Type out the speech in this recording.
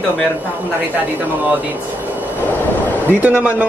Ito, meron pa akong nakita dito mga audits. Dito naman mga